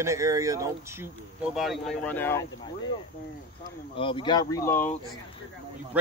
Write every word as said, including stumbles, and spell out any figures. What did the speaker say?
In the area, don't shoot nobody when they run out. Uh, we got reloads. You break.